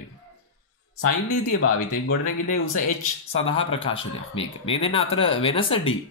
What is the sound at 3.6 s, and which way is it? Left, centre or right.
Speech, centre.